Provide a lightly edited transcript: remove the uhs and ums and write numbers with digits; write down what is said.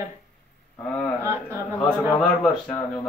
Ha, hazırlanardılar işte, ani onnar.